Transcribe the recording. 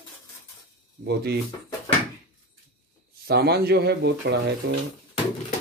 बहुत ही सामान जो है बहुत पड़ा है तो।